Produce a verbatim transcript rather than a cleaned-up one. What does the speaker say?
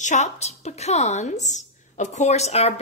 Chopped pecans. Of course, our